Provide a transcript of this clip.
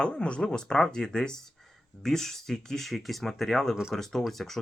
Але, можливо, справді десь більш стійкіші якісь матеріали використовуються, якщо.